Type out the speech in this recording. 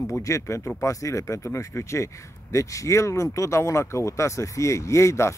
Buget, pentru pastile, pentru nu știu ce. Deci el întotdeauna căuta să fie ei, da.